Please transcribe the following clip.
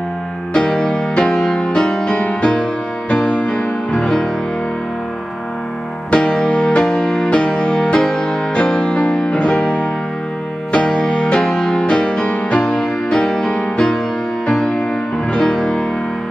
(no speech)